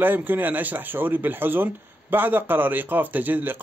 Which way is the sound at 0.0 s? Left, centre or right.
Right.